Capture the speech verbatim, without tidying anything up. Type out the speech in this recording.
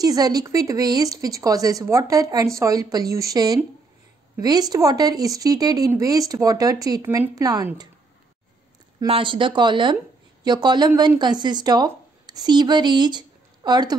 Is a liquid waste which causes water and soil pollution. Wastewater is treated in wastewater treatment plant. Match the column. Your column one consists of sewerage, earth.